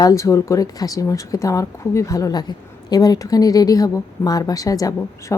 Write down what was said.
লাল ঝোল করে খাসির মাংস খেতে আমার খুবই ভালো লাগে। এবার একটুখানি রেডি হব, মার বাসায় যাব। সব।